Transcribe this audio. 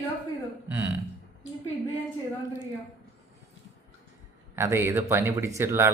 Of ചെയ്തു. ഇനിയിപ്പോ ഇത് ഞാൻ ചെയ്തോണ്ടിരിക്കാം. അതെ, ഇത് പനി പിടിച്ചിട്ടുള്ള.